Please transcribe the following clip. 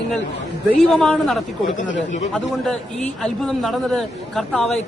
ദൈവമാണ് നടത്തി കൊടുക്കുന്നത്. അതുകൊണ്ട് ഈ അത്ഭുതം നടന്നത് കർത്താവായ.